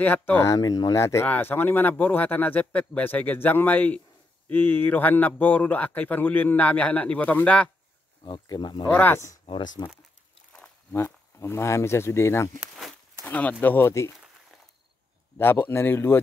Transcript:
Sehat to. Amin, mauliate. Songon i ma namboru hata na jempek, ba sai ganjang ma i roha ni namboru dohot angka i parngoluon nami anak ni ibotom da. Oke, Mak, mauliate. Horas. Horas, Mak. Mak, on ma hami sasude nang na mandohoti. Dapot na niluluan.